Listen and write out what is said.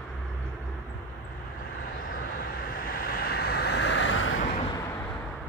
(no speech)